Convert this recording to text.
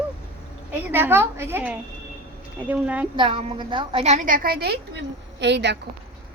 এই যে দেখো, এই যে। হ্যাঁ, এই যে উনান। দাও আমাকে দাও, এই যে আমি দেখাই দেই, তুমি এই দেখো।